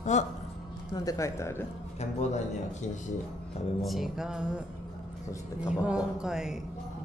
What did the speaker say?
あ、なんて書いてある？展望台には禁止、食べ物。違う。そしてタバコ。日本海。